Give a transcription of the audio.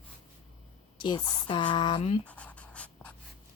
73